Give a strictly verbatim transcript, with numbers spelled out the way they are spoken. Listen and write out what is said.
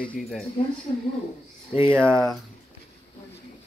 They do that. Against the rules. They uh.